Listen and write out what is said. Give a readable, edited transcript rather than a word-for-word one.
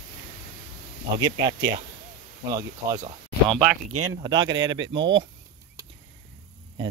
I'll get back to you when I get closer. I'm back again. I dug it out a bit more. And